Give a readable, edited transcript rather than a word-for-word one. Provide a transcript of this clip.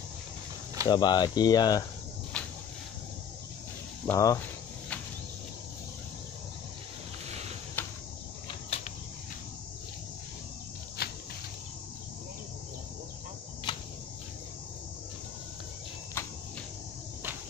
Rồi bà chi bà.